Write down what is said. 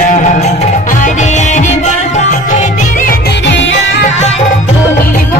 আরে আরে।